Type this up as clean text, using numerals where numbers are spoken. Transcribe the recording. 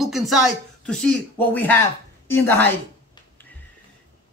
Look inside to see what we have in the hiding.